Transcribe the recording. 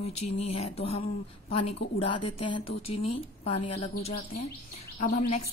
हुई चीनी है तो हम पानी को उड़ा देते हैं तो चीनी पानी अलग हो जाते हैं। अब हम नेक्स्ट।